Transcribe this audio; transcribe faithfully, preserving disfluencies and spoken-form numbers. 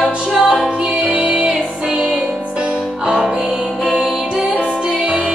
Your kisses, I'll be needing stitches.